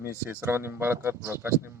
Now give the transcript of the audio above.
मी Sheshrao Nimbalkar, प्रकाश.